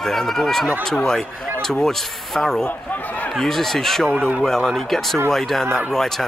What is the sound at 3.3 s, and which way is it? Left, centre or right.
Speech, centre.